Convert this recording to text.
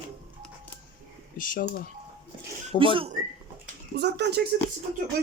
İnşallah. Bizi uzaktan çekse de sıkıntı yok.